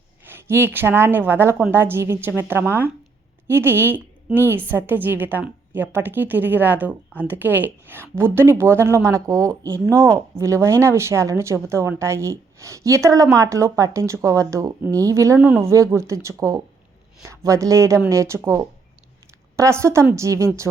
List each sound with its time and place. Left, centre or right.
0.3 s a woman's voice: right
15.4 s speech: centre
15.6 s a woman's voice: right